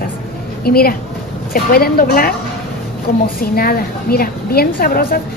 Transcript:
Y mira, se pueden doblar como si nada. Mira, bien sabrosas.